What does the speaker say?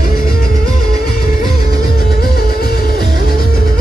(no speech)